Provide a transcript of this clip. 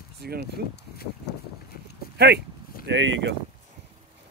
Is he gonna poop? Hey! There you go.